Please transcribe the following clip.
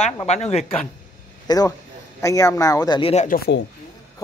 Bán mà bán cho người cần. Thế thôi. Anh em nào có thể liên hệ cho Phùng.